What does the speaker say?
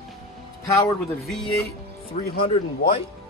It's powered with a V8 300 in white.